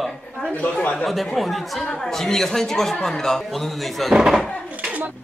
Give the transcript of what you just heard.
내 폰 어디 있지? 지민이가 사진 찍고 싶어 합니다. 보는 눈이 있어야죠.